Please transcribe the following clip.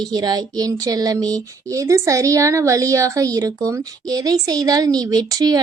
என் செல்லமே, எது சரியான வழியாக இருக்கும், எதை செய்தால் நீ வெற்றி